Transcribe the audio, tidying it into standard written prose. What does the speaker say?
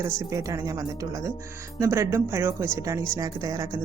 Recipe ആയിട്ടാണ് ഞാൻ വന്നിട്ടുള്ളത്. ഇന്ന് ബ്രെഡും പഴമൊക്കെ വെച്ചിട്ടാണ് ഈ സ്നാക്ക് തയ്യാറാക്കുന്നത്.